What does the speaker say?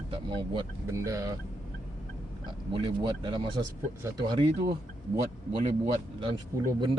Tak mau buat benda boleh buat dalam masa satu hari tu, boleh buat dalam 10 benda.